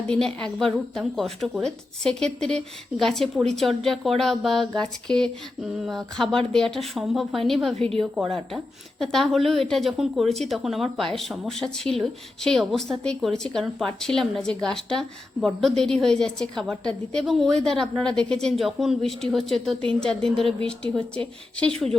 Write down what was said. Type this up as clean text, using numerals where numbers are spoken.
দিনে একবার উঠতাম কষ্ট করে। সেক্ষেত্রে গাছে পরিচর্যা করা বা গাছকে খাবার দেওয়াটা সম্ভব হয়নি বা ভিডিও করাটা। তাহলেও এটা যখন করেছি তখন আমার পায়ের সমস্যা ছিলই, সেই অবস্থাতেই করেছি, কারণ পারছিলাম না যে গাছটা বড্ড দেরি হয়ে যাচ্ছে খাবারটা দিতে। এবং ওয়েদার আপনারা দেখেছেন, যখন বৃষ্টি হচ্ছে তো 3-4 দিন ধরে বৃষ্টি হচ্ছে, সেই সুযোগ।